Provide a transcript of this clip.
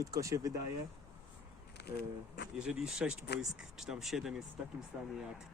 Brzydko się wydaje. Jeżeli 6 boisk, czy tam 7 jest w takim stanie jak